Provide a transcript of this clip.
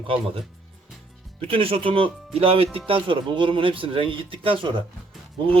Kalmadı. Bütün isotumu ilave ettikten sonra, bulgurumun hepsinin rengi gittikten sonra bulgur